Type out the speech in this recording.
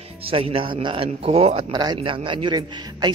Sa hinahangaan ko at marahil hinahangaan nyo rin ay